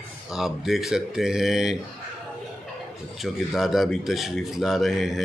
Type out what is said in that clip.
आप देख सकते हैं बच्चों के दादा भी तशरीफ़ ला रहे हैं।